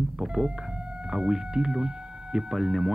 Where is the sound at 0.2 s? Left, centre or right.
Centre.